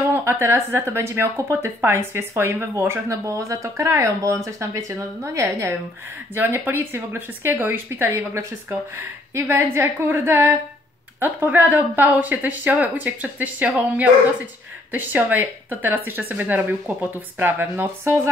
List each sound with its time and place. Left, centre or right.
0.1 s a woman's voice: right
6.3 s a woman's voice: right